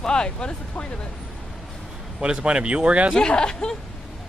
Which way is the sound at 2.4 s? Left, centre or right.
Right.